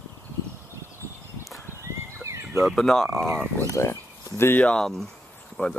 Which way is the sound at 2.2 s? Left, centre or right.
Right.